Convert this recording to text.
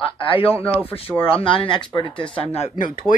I don't know for sure. I'm not an expert at this. I'm not no toy.